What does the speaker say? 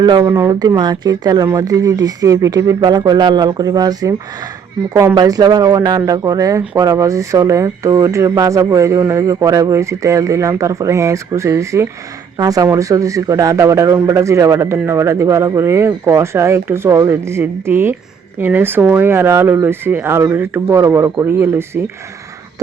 লবণ হলুদ দিয়ে মাখিয়ে তেলের মধ্যে দিয়ে দিছি। এই পিঠে পিঠ ভালো করে লাল লাল করে ভাজি, কম ভাজলে আবার আন্ডা করে কড়া ভাজি চলে। তো বাজা বয়ে দিয়ে অন্যদিকে কড়াই বয়েছি, তেল দিলাম, তারপরে হ্যাঁ কুচি দিছি, কাঁচামরিচও দিছি কটা, আদা বাটা, রসুন বাটা, জিরা বাটা, ধনিয়া বাটা দিয়ে ভালো করে কষায় একটু জল দিয়ে দিছি। দিই এনে সই আর আলু লইছি, আলুটা একটু বড় বড় করে ইয়ে লইছি।